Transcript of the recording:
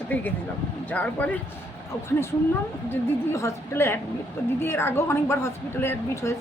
গেছিলাম। যাওয়ার পরে ওখানে শুনলাম যে দিদি হসপিটালে অ্যাডমিট। তো দিদি এর আগেও অনেকবার হসপিটালে অ্যাডমিট হয়েছে।